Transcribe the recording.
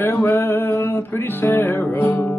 Farewell, pretty Sarah.